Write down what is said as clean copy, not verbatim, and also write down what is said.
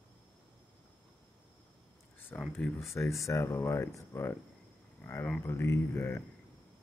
Some people say satellites, but I don't believe that.